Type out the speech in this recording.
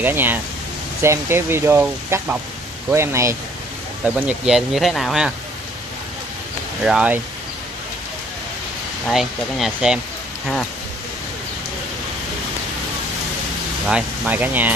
Cả nhà xem cái video cắt bọc của em này từ bên Nhật về như thế nào ha. Rồi đây cho cả nhà xem ha. Rồi mời cả nhà.